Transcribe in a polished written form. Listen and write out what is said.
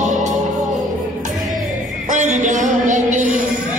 Bring it down like this.